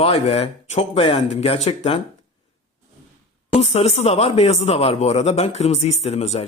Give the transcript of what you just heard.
Vay be, çok beğendim gerçekten. Bunun sarısı da var, beyazı da var bu arada. Ben kırmızıyı istedim özellikle.